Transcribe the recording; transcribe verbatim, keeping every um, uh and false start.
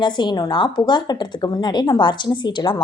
என்ன செய்யணும்னா, புகார் கட்டுறதுக்கு முன்னாடி நம்ம அர்ச்சனை சீட்டெல்லாம்.